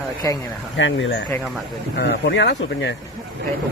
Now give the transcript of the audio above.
แข้งนี่แหละครับ แข้งนี่แหละ แข้งกับหมัดเลย ผลงานล่าสุดเป็นไง แพ้ถูก